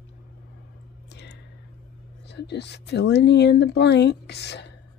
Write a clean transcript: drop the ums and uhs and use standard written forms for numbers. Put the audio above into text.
So just filling in the blanks.